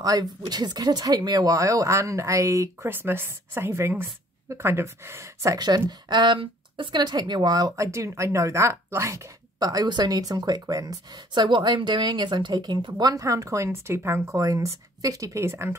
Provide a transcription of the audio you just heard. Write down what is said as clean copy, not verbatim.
Which is going to take me a while, and a Christmas savings kind of section. It's going to take me a while. I know that, like, but I also need some quick wins. So what I'm doing is I'm taking £1 coins, £2 coins, 50p's and